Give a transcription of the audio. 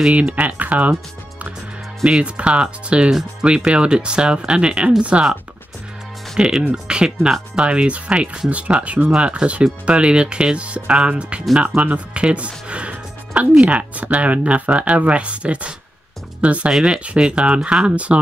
Alieneko needs parts to rebuild itself, and it ends up getting kidnapped by these fake construction workers who bully the kids and kidnap one of the kids, and yet they are never arrested. Because they literally go on hands-on